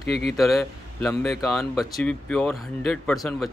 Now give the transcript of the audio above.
की तरह लंबे कान, बच्ची भी प्योर 100%।